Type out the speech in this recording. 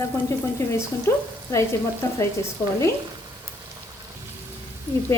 కొంచెం కొంచెం వేసుకుంటూ మొత్తం ఫ్రై చేసుకోవాలి. ఈ.